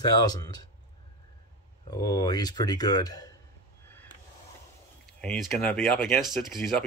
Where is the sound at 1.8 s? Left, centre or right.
Centre.